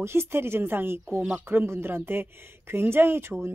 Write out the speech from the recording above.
히스테리 증상이 있고 막 그런 분들한테 굉장히 좋은.